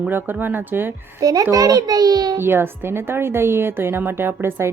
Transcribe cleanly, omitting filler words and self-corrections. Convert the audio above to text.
ભૂંગળા કરવાના છે. તેને તળી દઈએ. યસ, તેને તળી દઈએ. તો એના માટે આપણે સાઈડ.